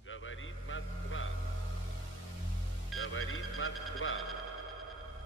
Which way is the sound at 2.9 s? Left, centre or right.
Left.